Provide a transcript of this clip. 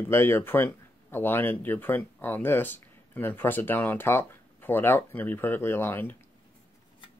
Lay your print, align your print on this, and then press it down on top, pull it out, and it'll be perfectly aligned.